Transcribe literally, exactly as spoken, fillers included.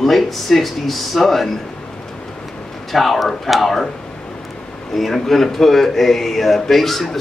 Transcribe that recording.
Late sixties Sunn Tower of Power. And I'm gonna put a uh, bass.